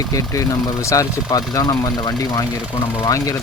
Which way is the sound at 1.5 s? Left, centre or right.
Left.